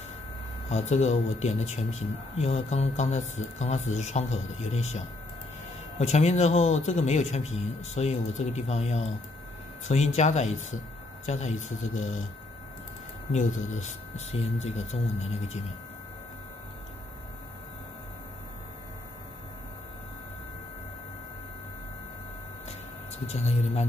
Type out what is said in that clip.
好，这个我点的全屏，因为刚开始是窗口的，有点小。我全屏之后，这个没有全屏，所以我这个地方要重新加载一次，这个六折的 CN 这个中文的那个界面。这个加载有点慢。